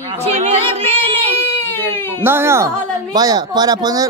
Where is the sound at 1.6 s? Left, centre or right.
Centre.